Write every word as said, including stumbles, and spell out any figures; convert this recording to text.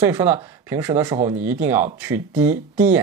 所以说呢，平时的时候你一定要去滴滴眼。